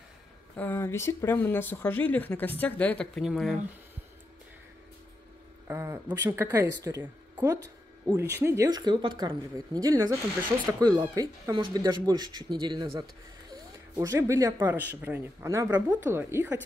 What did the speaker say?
Висит прямо на сухожилиях, на костях, да, я так понимаю? Да. В общем, какая история? Кот уличный, девушка его подкармливает. Неделю назад он пришел с такой лапой, а может быть даже больше, чуть недели назад. Уже были опарыши в ране. Она обработала и хотела.